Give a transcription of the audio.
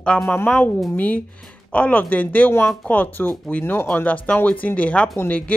And Mama Wunmi, all of them dey one court o. We no understand wetin dey happen again.